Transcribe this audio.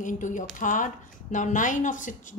Into your card. Now, nine of